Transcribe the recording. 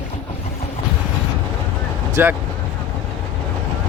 যাক।